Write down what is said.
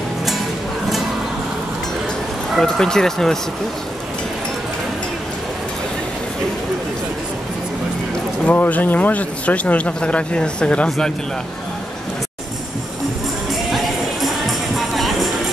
Вот такой интересный велосипед. Вова уже не может, срочно нужна фотография в Инстаграм. Обязательно.